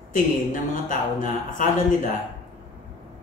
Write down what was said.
Tingin ng mga tao na akala nila.